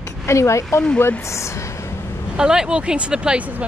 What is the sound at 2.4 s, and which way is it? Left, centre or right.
Speech, centre.